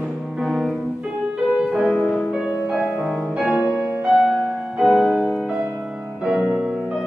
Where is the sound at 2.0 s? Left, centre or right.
Centre.